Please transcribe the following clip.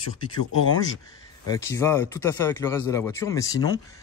Surpiqûre orange qui va tout à fait avec le reste de la voiture. Mais sinon,